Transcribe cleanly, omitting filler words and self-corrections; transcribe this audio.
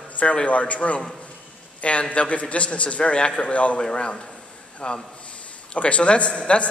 Fairly large room, and they'll give you distances very accurately all the way around. Okay, so that's